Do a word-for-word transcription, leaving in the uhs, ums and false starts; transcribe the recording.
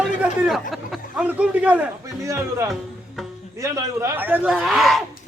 அவனுக்கு தான் தெரியும். அவனை கூப்பிட்டு கேளு. அப்ப நீ அழுகுறா? நீ ஏன்டா அழுகுறா? தெரியல.